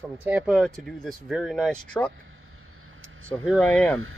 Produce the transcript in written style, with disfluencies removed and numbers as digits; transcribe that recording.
From Tampa to do this very nice truck. So here I am.